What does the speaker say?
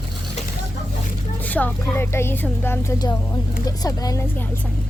चॉकलेटही समजा आमचं जेवण म्हणजे सगळ्यांनाच घ्यायला सांगितलं.